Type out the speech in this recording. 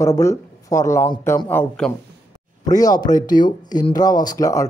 Preferable for long-term outcome. Preoperative intravascular.